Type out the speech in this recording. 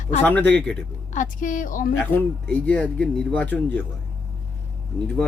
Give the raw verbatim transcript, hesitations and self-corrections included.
ও সামনে থেকে কেটে পড়বে। আজকে অমৃত এখন এই যে আজকে নির্বাচন যে হয়, নির্বাচন।